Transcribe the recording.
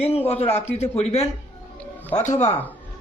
দিনগত রাত্রিতে পড়িবেন, অথবা।